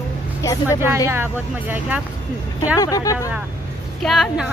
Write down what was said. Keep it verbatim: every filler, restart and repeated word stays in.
बहुत मजा आया, बहुत मजा आया। क्या क्या पराठा था, क्या ना।